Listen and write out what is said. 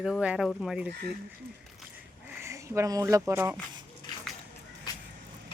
ஏதோ வேற ஒரு மாதிரி இருக்குது. இப்போ நம்ம உள்ளே போகிறோம்.